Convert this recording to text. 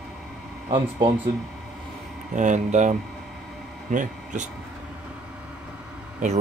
Unsponsored, and yeah, just as a